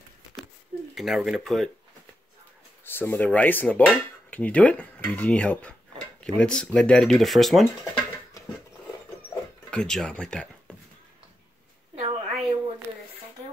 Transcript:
Okay, now we're going to put some of the rice in the bowl. Can you do it? Or do you need help? Okay, let's let Daddy do the first one. Good job, like that. Now I will do the second.